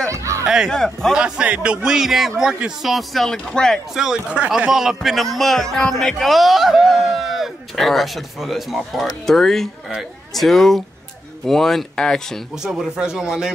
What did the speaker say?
Hey, I say the weed ain't working, so I'm selling crack. Selling crack. I'm all up in the mud. Now I'm making up. Everybody shut the fuck up. It's my part. 3, 2, 1, action. What's up with the Fresno? My name